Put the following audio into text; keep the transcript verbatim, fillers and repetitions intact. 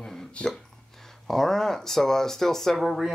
Yep. All right, so uh, still several re.